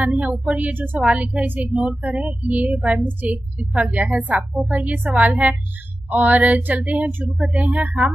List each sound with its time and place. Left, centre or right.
0.0 s a sound: right
0.5 s speech: right
0.9 s a woman's voice: centre
1.2 s a woman's voice: right
3.1 s a woman's voice: right